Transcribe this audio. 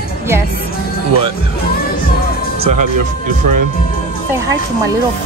Yes. What? Say hi to your friend. Say hi to my little